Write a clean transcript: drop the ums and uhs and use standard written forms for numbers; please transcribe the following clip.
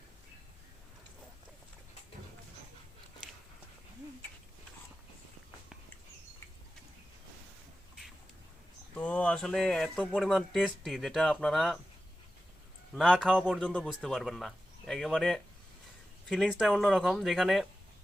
তো আসলে এত পরিমাণ টেস্টি যেটা আপনারা না খাওয়া পর্যন্ত বুঝতে পারবেন না। একেবারে ফিলিংসটা অন্যরকম, যেখানে।